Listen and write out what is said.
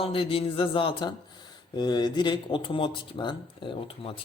Dediğinizde zaten direkt otomatikmen.